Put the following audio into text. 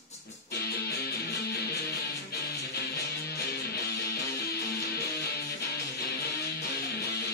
(no speech)